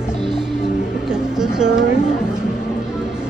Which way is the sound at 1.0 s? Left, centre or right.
Centre.